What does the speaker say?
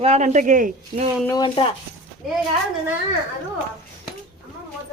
వాడంట గే, నువ్వంట. నేను కాదు నాన్న, అరు. అమ్మ.